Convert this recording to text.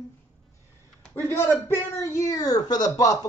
We've got a banner year for the Buffalo.